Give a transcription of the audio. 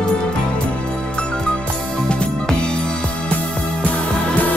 (no speech)